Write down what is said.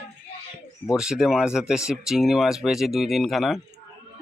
বড়শিতে মাছ ধরতে এসেছি, চিংড়ি মাছ পেয়েছি দুই তিনখানা।